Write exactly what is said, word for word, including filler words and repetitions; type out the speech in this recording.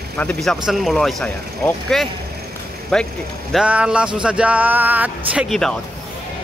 Nanti bisa pesen mulai saya. Oke, baik, dan langsung saja check it out.